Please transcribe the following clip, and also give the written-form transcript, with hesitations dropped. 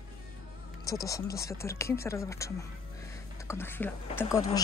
Co to są za sweterki? Zaraz zobaczymy. Tylko na chwilę tego odłożę.